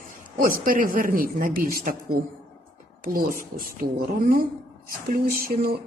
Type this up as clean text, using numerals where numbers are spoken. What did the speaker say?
Ось переверніть на більш таку плоску сторону сплющену.